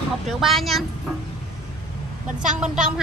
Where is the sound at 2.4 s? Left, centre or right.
Right.